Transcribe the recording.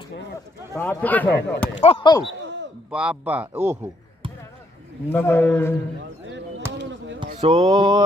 ओहो बाबा ओहो। नम्बर। सो।